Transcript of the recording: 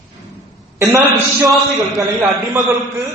എന്നാൽ വിശ്വാസികൾക്ക് അല്ലെങ്കിൽ അടിമകൾക്ക്